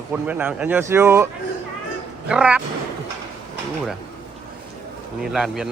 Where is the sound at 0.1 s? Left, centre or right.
Centre.